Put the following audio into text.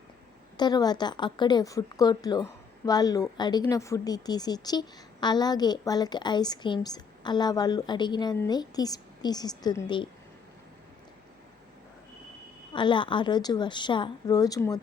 తర్వాత అక్కడే ఫుడ్ కోర్ట్లో వాళ్ళు అడిగిన ఫుడ్ తీసిచ్చి, అలాగే వాళ్ళకి ఐస్ క్రీమ్స్ అలా వాళ్ళు అడిగినన్ని తీసిస్తుంది. అలా ఆ రోజు వర్ష రోజు.